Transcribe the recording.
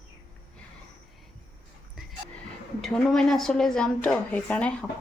ধুনু মাইনা ওচৰলৈ যামতো, সেইকাৰণে।